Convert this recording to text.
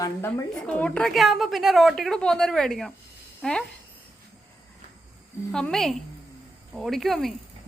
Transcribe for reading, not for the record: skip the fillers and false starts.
സ്കൂട്ടറൊക്കെ ആകുമ്പോ പിന്നെ റോട്ടിൽ കൂടെ പോകുന്നവര് പേടിക്കണം. അമ്മേ ഓടിക്കും അമ്മേ.